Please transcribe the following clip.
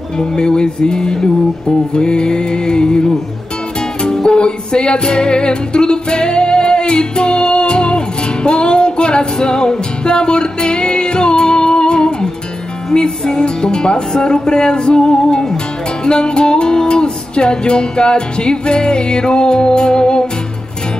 No meu exílio povoeiro, coiceia dentro do peito um coração tambordeiro. Me sinto um pássaro preso na angústia de um cativeiro.